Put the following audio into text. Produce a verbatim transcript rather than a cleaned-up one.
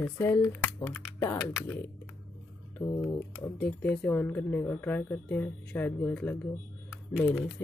Cell और डाल दिए। तो अब देखते हैं, इसे ऑन करने का ट्राई करते हैं, शायद गलत लग गया। नहीं नहीं।